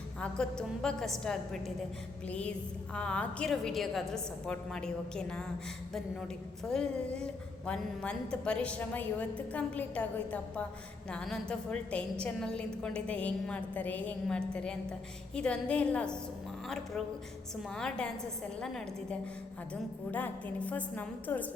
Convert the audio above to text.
ಹಾಕೋದು ತುಂಬ ಕಷ್ಟ ಆಗಿಬಿಟ್ಟಿದೆ. ಪ್ಲೀಸ್ ಆ ಹಾಕಿರೋ ವಿಡಿಯೋಗಾದರೂ ಸಪೋರ್ಟ್ ಮಾಡಿ, ಓಕೆನಾ? ಬಂದು ನೋಡಿ, full 1 month ಪರಿಶ್ರಮ ಇವತ್ತು ಕಂಪ್ಲೀಟ್ ಆಗೋಯ್ತಪ್ಪ. ನಾನಂತೂ ಫುಲ್ ಟೆನ್ಷನಲ್ಲಿ ನಿಂತ್ಕೊಂಡಿದ್ದೆ, ಹೆಂಗೆ ಮಾಡ್ತಾರೆ ಹೆಂಗೆ ಮಾಡ್ತಾರೆ ಅಂತ. ಇದೊಂದೇ ಅಲ್ಲ, ಸುಮಾರು ಡ್ಯಾನ್ಸಸ್ ಎಲ್ಲ ನಡೆದಿದೆ, ಅದನ್ನು ಕೂಡ ಹಾಕ್ತೀನಿ. ಫಸ್ಟ್ ನಮ್ದು ತೋರಿಸ್ಬೇಕು.